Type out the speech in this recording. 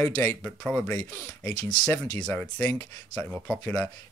date, but probably 1870s, I would think, slightly more popular.